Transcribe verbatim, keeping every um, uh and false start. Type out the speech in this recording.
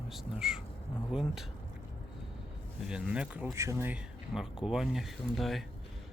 Ось наш гвинт. Він не кручений, маркування Hyundai.